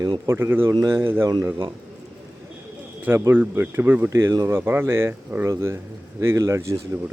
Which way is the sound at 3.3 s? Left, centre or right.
Right.